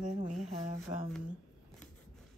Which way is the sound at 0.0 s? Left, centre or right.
Right.